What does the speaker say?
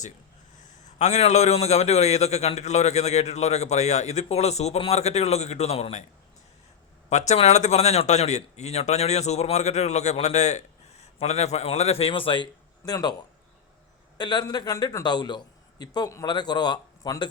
അങ്ങനെയുള്ളവരൊന്ന് comment പറയുക. ഇതൊക്കെ കണ്ടിട്ടുള്ളവരൊക്കെ ഒന്ന് കേട്ടിട്ടുള്ളവരൊക്കെ പറയുക. ഇതിപ്പോൾ സൂപ്പർ മാർക്കറ്റുകളിലൊക്കെ കിട്ടുമെന്നാണ് പറഞ്ഞേ. പച്ച മലയാളത്തിൽ പറഞ്ഞാൽ ഞൊട്ടാഞ്ഞൊടിയൻ. ഈ ഞൊട്ടാഞ്ഞൊടിയൻ സൂപ്പർ മാർക്കറ്റുകളിലൊക്കെ വളരെ വളരെ വളരെ ഫേമസ് ആയി. ഇത് കണ്ടോ, എല്ലാവരും ഇതിനെ കണ്ടിട്ടുണ്ടാവുമല്ലോ. ഇപ്പം വളരെ കുറവാണ്. പണ്ട്.